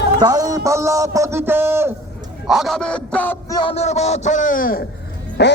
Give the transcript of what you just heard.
দাঁড়িপাল্লা প্রতীকে আগামী জাতীয় নির্বাচনে।